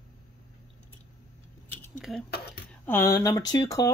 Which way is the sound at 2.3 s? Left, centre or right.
Left.